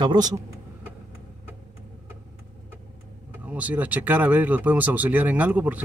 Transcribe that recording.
Escabroso. Vamos a ir a checar a ver si los podemos auxiliar en algo, porque